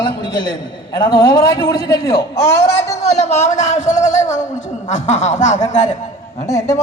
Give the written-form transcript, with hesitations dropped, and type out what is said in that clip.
വെള്ളം കുടിക്കല്ലേ എന്ന്. എടാ, അത് ഓവറായിട്ട് കുടിച്ചിട്ടല്ലയോ? ഓവറായിട്ടൊന്നുമല്ല, മാമൻ ആവശ്യമുള്ള വെള്ളമേ മാമൻ കുടിച്ചുള്ളൂ. അതാ അഹങ്കാരം. അണ്ണാ, എന്റെ.